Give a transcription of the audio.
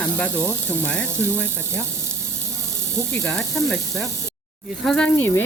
안 봐도 정말 훌륭할 것 같아요. 고기가 참 맛있어요. 이 사장님의